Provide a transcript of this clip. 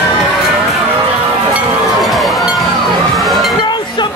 Throw some